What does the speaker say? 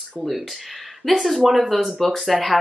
Sklute. This is one of those books that has